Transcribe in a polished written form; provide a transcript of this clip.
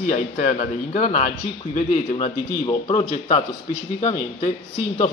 Interna degli ingranaggi, qui vedete un additivo progettato specificamente Sintofarm.